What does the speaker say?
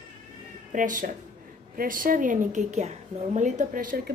pressure यानी कि क्या, नॉर्मली तो प्रेशर के